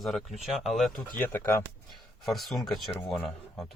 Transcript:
Зараз ключа, але тут є така форсунка червона. От.